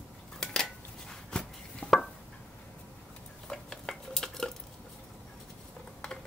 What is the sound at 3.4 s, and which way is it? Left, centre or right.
Dishes, centre.